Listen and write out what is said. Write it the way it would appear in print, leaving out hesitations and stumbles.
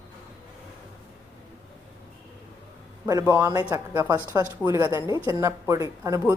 మళ్ళీ బాగున్నాయి చక్కగా. ఫస్ట్ ఫస్ట్ పూలు కదండి, చిన్నప్పుడు అనుభూతి.